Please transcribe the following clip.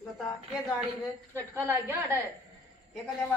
बता, के जाणी है? झटका लग गया अड़े। ये कदे।